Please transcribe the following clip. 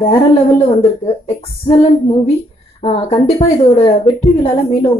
வேற லெவல்ல வந்திருக்கு. Excellent movie. கண்டிப்பா இதோட வெற்றி விழால மீண்டும்.